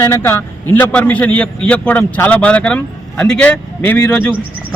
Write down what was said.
అయినాక ఇండ్ల పర్మిషన్ ఇవ్వకపోవడం చాలా బాధాకరం. అందుకే మేము ఈరోజు